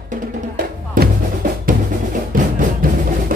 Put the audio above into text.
(no speech)